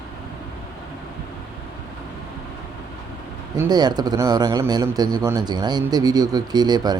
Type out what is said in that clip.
இந்த இடத்த பற்றின விவரங்களை மேலும் தெரிஞ்சுக்கணும்னு நினச்சிங்கன்னா இந்த வீடியோக்கு கீழே பாருங்கள்.